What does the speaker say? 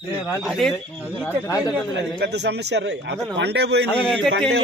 అదే. అది పెద్ద సమస్య. పంటే పోయింది, ఈ పంటే.